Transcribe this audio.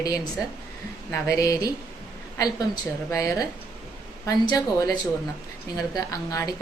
Ingredients: നവരേരി, അല്പം ചെറുപയർ, പഞ്ചകോല ചൂർണം. നിങ്ങൾക്ക് അങ്ങാടി